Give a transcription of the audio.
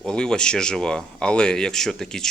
Олива ще жива. Але якщо такі